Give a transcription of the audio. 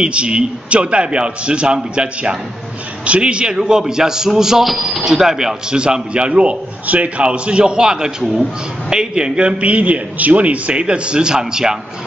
集，就代表磁场比较强；磁力线如果比较疏松，就代表磁场比较弱。所以考试就画个图，A 点跟 B 点，请问你谁的磁场强？